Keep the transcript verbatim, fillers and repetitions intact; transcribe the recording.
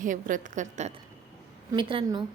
हे व्रत करतात. मित्रांनो.